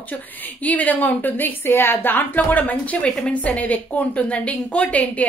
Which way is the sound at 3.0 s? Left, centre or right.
Left.